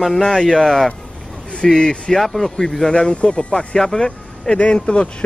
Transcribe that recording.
Mannaia si aprono, qui bisogna dare un colpo, pac, si apre e dentro